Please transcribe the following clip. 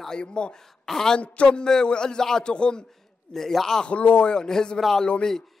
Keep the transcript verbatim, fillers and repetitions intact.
እዩ እሞ ኣንቱም ውዕል ዝኣትኹም ይኣኽሎ ንህዝብና ሎሚ።